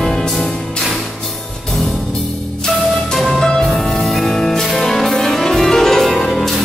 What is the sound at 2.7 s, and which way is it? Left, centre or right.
Music, centre.